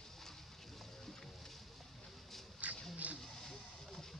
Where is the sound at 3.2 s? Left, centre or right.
Centre.